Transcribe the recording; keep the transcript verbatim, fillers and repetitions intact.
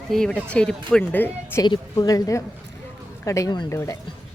ഇവിടെ ചെരുപ്പുണ്ട്, ചെരുപ്പുകളുടെ കടയുമുണ്ട് ഇവിടെ.